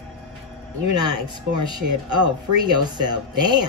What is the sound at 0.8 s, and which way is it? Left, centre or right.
Speech, right.